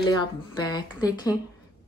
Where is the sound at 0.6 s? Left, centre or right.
Centre.